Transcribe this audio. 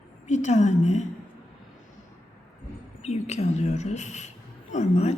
Bir tane yükü alıyoruz. Normal.